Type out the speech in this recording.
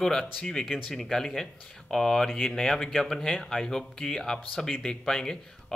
और अच्छी वैकेंसी निकाली है और ये नया विज्ञापन है। I hope कि आप सभी देख पाएंगे।